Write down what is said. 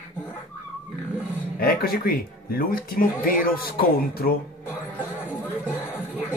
Eccoci qui, l'ultimo vero scontro.